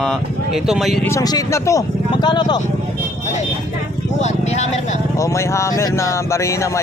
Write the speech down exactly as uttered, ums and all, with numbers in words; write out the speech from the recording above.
Ah, ito may isang seat na to. Magkano to? Alin? Buwan, may hammer na. Oh, may hammer na barina, may.